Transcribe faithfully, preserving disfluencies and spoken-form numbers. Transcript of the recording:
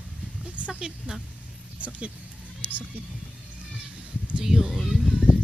Ang sakit na. Sakit. Sakit. So, yun.